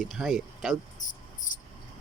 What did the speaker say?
ดให้จึ๊ก